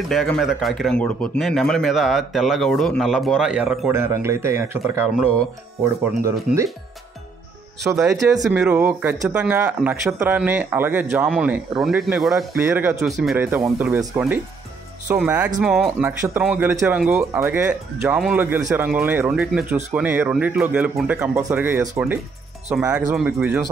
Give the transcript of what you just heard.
డేగ మీద కాకి రంగు ఓడిపోతుంది. నెమలి మీద తెల్లగౌడు, నల్లబోర, ఎర్రకోడి అనే రంగులు అయితే ఈ నక్షత్ర కాలంలో ఓడిపోవడం జరుగుతుంది. సో దయచేసి మీరు ఖచ్చితంగా నక్షత్రాన్ని అలాగే జాముల్ని రెండింటిని కూడా క్లియర్గా చూసి మీరైతే వంతులు వేసుకోండి. సో మ్యాక్సిమం నక్షత్రం గెలిచే రంగు అలాగే జాముల్లో గెలిచే రంగుల్ని రెండింటిని చూసుకొని రెండింటిలో గెలుపు ఉంటే కంపల్సరీగా వేసుకోండి. సో మ్యాక్సిమం మీకు విజయం.